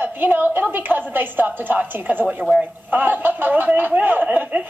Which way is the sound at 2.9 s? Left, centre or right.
Right.